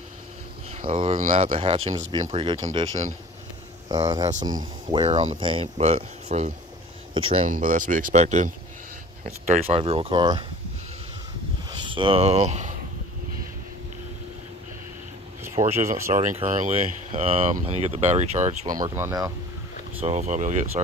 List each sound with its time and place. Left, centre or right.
0.8 s speech: right
4.3 s speech: right
11.8 s speech: centre
15.6 s speech: centre
20.0 s speech: right